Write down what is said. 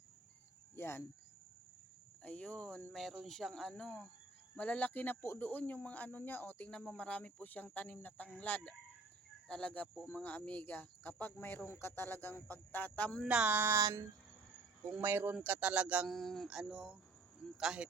Yan. Ayun, mayroon siyang ano, malalaki na po doon yung mga ano niya. O, tingnan mo, marami po siyang tanim na tanglad. Talaga po mga amiga, kapag mayroon ka talagang pagtatamnan, kung mayroon ka talagang ano, kahit